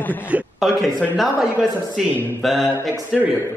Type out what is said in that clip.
Okay, so now that you guys have seen the exterior of the